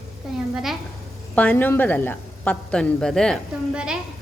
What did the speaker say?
19. 19അല്ല, 19. 19.